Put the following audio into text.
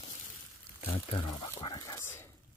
Tanta roba qua, ragazzi.